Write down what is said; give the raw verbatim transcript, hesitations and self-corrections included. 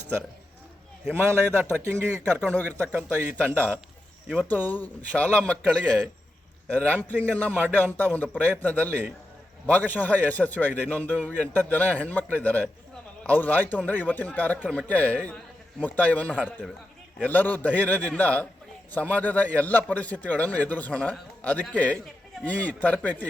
ಹಿಮಾಲಯದ ಟ್ರೆಕ್ಕಿಂಗಿಗೆ ಕರ್ಕೊಂಡು ಹೋಗಿರ್ತಕ್ಕಂಥ ಈ ತಂಡ ಇವತ್ತು ಶಾಲಾ ಮಕ್ಕಳಿಗೆ ರ್ಯಾಂಪ್ಲಿಂಗನ್ನು ಮಾಡುವಂಥ ಒಂದು ಪ್ರಯತ್ನದಲ್ಲಿ ಭಾಗಶಃ ಯಶಸ್ವಿಯಾಗಿದೆ. ಇನ್ನೊಂದು ಎಂಟತ್ತು ಜನ ಹೆಣ್ಮಕ್ಳಿದ್ದಾರೆ. ಅವ್ರದ್ದಾಯಿತು ಅಂದರೆ ಇವತ್ತಿನ ಕಾರ್ಯಕ್ರಮಕ್ಕೆ ಮುಕ್ತಾಯವನ್ನು ಹಾಡ್ತೇವೆ. ಎಲ್ಲರೂ ಧೈರ್ಯದಿಂದ ಸಮಾಜದ ಎಲ್ಲ ಪರಿಸ್ಥಿತಿಗಳನ್ನು ಎದುರಿಸೋಣ. ಅದಕ್ಕೆ ಈ ತರಬೇತಿ.